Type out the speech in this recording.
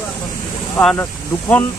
দুখন।